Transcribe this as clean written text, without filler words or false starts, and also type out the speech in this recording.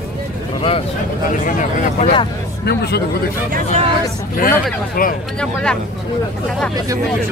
Τραβάς, καλή χρονιά, χρόνια πολλά. Μην μου πεις ότι βούτηξα. Ναι, μπράβο. Χρόνια πολλά.